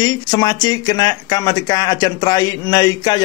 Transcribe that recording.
សមាជិកគណៈកម្មាធិការអចិន្ត្រៃយ៍នៃការិយា